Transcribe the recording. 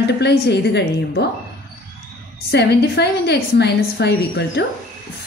Multiply ചെയ്ത് കഴിയുമ്പോൾ 75 into x minus 5 equal to.